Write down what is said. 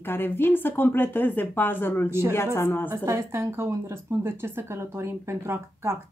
Care vin să completeze puzzle-ul din viața noastră. Ăsta este încă un răspuns de ce să călătorim, pentru a